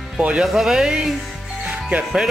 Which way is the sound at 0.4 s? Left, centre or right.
Centre.